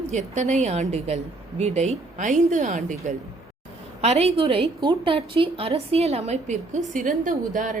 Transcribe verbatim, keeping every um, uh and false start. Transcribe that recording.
எத்தனை ஆண்டுகள்? விடை ஐந்து ஆண்டுகள். அரைகுறை கூட்டாட்சி அரசியலமைப்பிற்கு சிறந்த உதாரணம்.